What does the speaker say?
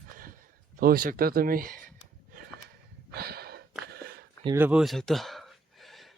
पाहू शकता तुम्ही, इकडे पाहू शकता.